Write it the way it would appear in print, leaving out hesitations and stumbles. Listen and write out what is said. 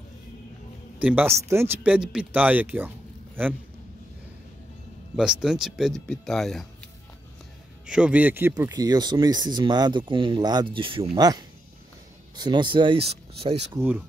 Tem bastante pé de pitaia aqui, ó. É? Bastante pé de pitaia. Deixa eu ver aqui, porque eu sou meio cismado com o lado de filmar. Senão sai escuro.